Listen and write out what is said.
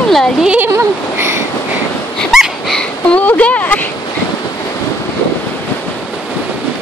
Lalim. Umuuga.